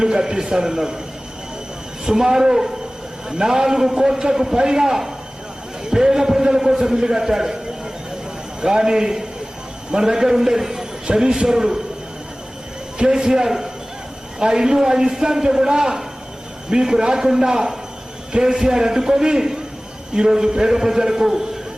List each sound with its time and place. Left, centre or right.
0.0 s a man's voice: right
2.0 s a man's voice: centre
8.6 s a man's voice: right
13.1 s a man's voice: right